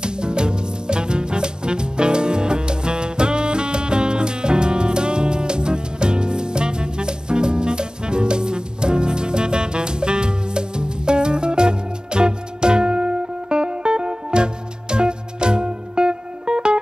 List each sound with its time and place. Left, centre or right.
0.0 s music: right